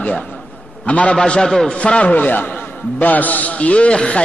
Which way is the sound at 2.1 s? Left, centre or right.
Left.